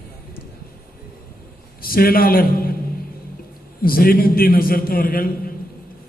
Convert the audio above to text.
செயலாளர் ஜெயினுத்தீன் ஹசரத் அவர்கள்.